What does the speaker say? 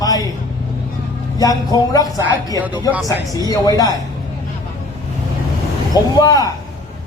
ไป ยังคงรักษาเกียรติยศศักดิ์ศรีเอาไว้ได้ ผมว่า